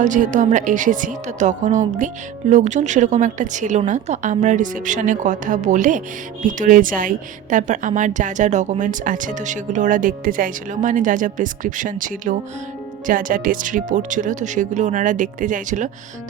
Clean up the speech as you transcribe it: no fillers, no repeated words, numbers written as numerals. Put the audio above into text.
যেহেতু আমরা এসেছি তো তখনও অবধি লোকজন সেরকম একটা ছিল না, তো আমরা রিসেপশনে কথা বলে ভিতরে যাই। তারপর আমার যা যা ডকুমেন্টস আছে তো সেগুলো ওরা দেখতে চাইছিলো, মানে যা যা প্রেসক্রিপশান ছিল, যা যা টেস্ট রিপোর্ট ছিল, তো সেগুলো ওনারা দেখতে চাইছিলো।